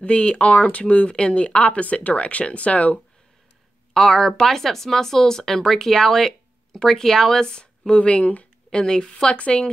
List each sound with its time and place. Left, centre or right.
0.0 s speech: left
3.9 s speech: centre
7.4 s speech: left
8.7 s speech: centre